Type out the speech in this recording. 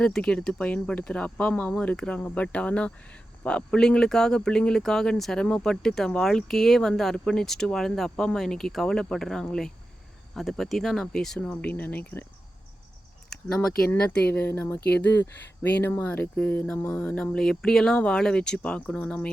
நேரத்துக்கு எடுத்து பயன்படுத்துகிற அப்பா அம்மாவும் இருக்கிறாங்க. பட் ஆனால் பிள்ளைங்களுக்காக பிள்ளைங்களுக்காகன்னு சிரமப்பட்டு தன் வாழ்க்கையே வந்து அர்ப்பணிச்சுட்டு வாழ்ந்த அப்பா அம்மா இன்றைக்கி கவலைப்படுறாங்களே, அதை பற்றி தான் நான் பேசணும் அப்படின்னு நினைக்கிறேன். நமக்கு என்ன தேவை, நமக்கு எது வேணுமா இருக்குது, நம்மளை எப்படியெல்லாம் வாழ வச்சு பார்க்கணும், நம்ம.